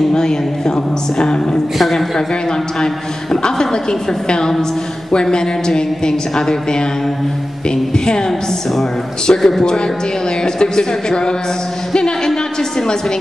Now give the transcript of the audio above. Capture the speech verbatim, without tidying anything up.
Million films um, and programmed for a very long time. I'm often looking for films where men are doing things other than being pimps or circuit boy, drug dealers, or addicted to circuit drugs. No, no, and not just in lesbian.